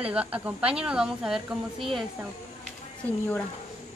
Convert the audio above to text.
Acompáñenos, vamos a ver cómo sigue esta señora.